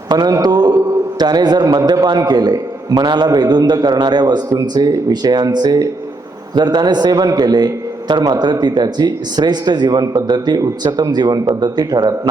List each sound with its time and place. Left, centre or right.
0.1 s a man's voice: right
6.6 s a man's voice: right
10.6 s speech: right
11.6 s a man's voice: right